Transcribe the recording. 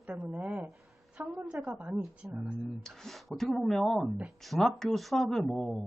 때문에 상문제가 많이 있지는 않았습니다. 어떻게 보면 네. 중학교 수학을 뭐